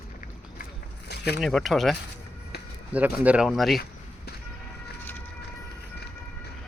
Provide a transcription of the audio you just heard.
Chimney ભઠ્ઠો છે, જરાક અંદર રાઉન્ડ મારી.